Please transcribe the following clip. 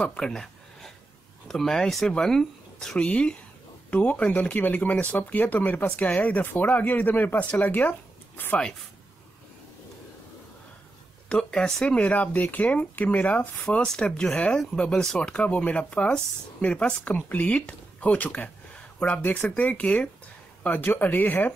Swap करना है। तो मैं इसे 1 3 2 इन दोनों की वैल्यू को मैंने स्वैप किया तो मेरे पास क्या आया, इधर 4 आ गया और इधर मेरे पास चला गया 5। तो ऐसे मेरा आप देखें कि मेरा फर्स्ट स्टेप जो है बबल सॉर्ट का वो मेरे पास कंप्लीट हो चुका है। और आप देख सकते हैं कि जो अरे है।